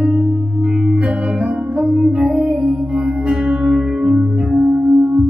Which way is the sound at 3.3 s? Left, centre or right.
Right.